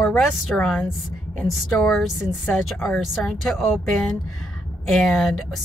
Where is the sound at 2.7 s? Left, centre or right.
Left.